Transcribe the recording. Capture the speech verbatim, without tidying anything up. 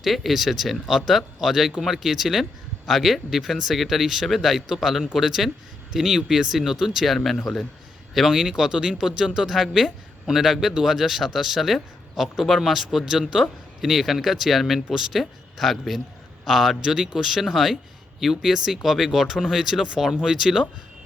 এসেছেন। অর্থাৎ অজয় কুমার কে ছিলেন? আগে ডিফেন্স সেক্রেটারি হিসেবে দায়িত্ব পালন করেছেন। তিনি ইউপিএসসির নতুন চেয়ারম্যান হলেন এবং ইনি কতদিন পর্যন্ত থাকবে? মনে রাখবে, দু হাজার সাতাশ সালের অক্টোবর মাস পর্যন্ত তিনি এখানকার চেয়ারম্যান পোস্টে থাকবেন। আর যদি কোশ্চেন হয়, ইউপিএসসি কবে গঠন হয়েছিল, ফর্ম হয়েছিল?